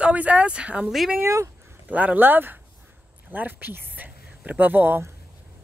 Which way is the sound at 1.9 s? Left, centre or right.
Right.